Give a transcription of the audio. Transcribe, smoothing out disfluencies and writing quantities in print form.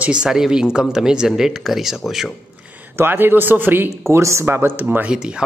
સારી એવી ઇન્કમ તમે જનરેટ કરી શકો છો. તો આ થઈ દોસ્તો ફ્રી કોર્સ બાબત માહિતી.